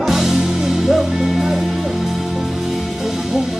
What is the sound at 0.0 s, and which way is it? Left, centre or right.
Music, centre.